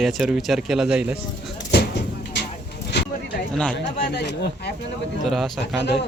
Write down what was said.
याच्यावर विचार केला जाईलच नाही. तर असा कांदा आहे.